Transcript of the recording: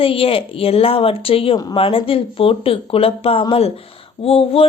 செய்ய எல்லாவற்றையும் மனதில் போட்டு குழப்பாமல் ஒவ்வொரு.